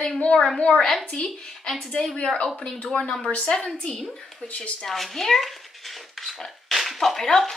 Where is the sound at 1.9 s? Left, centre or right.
Centre.